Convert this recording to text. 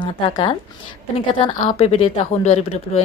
Mengatakan peningkatan APBD tahun 2022.